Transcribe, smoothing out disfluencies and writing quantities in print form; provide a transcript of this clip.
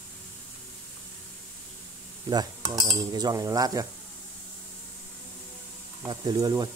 Đây, mọi người nhìn cái gioăng này nó lát chưa? Lát từ lưa luôn.